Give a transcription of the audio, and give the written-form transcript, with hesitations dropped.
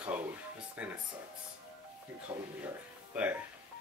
Cold. This thing that sucks. It's cold in New York. But